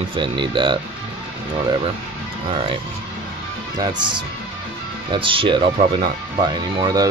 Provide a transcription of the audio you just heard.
Fin need that. Whatever. Alright. That's shit. I'll probably not buy any more of those.